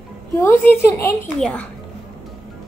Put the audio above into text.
Yours isn't in here.